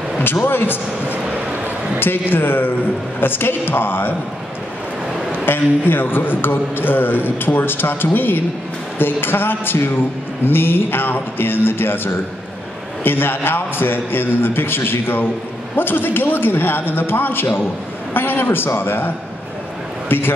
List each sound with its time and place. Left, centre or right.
0.2 s a man's voice: left
2.0 s a man's voice: left
5.4 s a man's voice: left